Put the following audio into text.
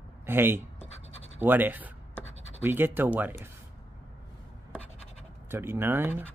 Hey, what if? We get the what if. 39.